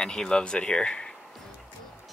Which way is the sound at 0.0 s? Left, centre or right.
Centre.